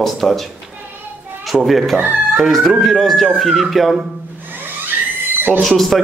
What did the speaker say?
Postać człowieka. To jest drugi rozdział Filipian, od 6.